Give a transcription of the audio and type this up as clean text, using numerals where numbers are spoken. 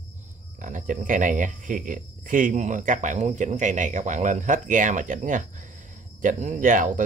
Là nó chỉnh cây này nha. Khi các bạn muốn chỉnh cây này các bạn lên hết ga mà chỉnh nha. Chỉnh vào từ.